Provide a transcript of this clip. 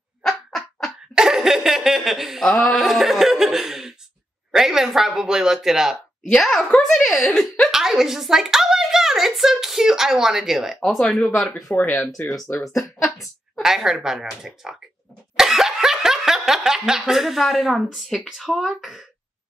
Oh. Raven probably looked it up. Yeah, of course I did. I was just like, oh my god, it's so cute. I want to do it. Also, I knew about it beforehand, too, so there was that. I heard about it on TikTok. You heard about it on TikTok?